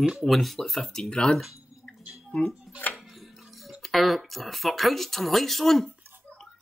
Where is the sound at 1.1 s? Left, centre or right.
Centre.